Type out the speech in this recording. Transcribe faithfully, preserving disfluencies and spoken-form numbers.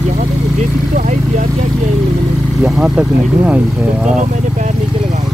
यहाँ तो जे C B तो आई थी यार, क्या किया इन लोगों ने? यहाँ तक नहीं आई है यार। मैंने पैर नीचे लगाया।